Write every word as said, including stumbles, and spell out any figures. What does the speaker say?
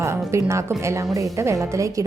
പിണ്ണാക്കും എല്ലാം കൂടെ ഇട്ട് വെള്ളത്തിലേക്ക്.